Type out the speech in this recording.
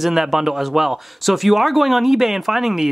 In that bundle as well. So if you are going on eBay and finding these,